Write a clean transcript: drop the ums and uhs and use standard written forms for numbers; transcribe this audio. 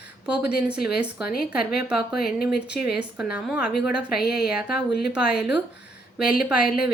పోపు దినుసులు వేసుకొని కరివేపాకు, ఎండుమిర్చి వేసుకున్నాము. అవి కూడా ఫ్రై అయ్యాక ఉల్లిపాయలు, వెల్లిపాయలు.